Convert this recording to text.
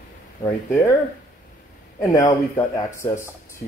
Right there. And now we've got access to